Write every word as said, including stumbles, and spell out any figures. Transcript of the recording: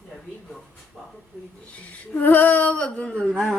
Oh, abandonar.